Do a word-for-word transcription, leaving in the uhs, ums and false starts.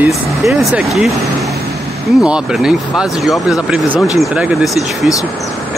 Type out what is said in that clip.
Esse aqui em obra, né? Em fase de obras, a previsão de entrega desse edifício.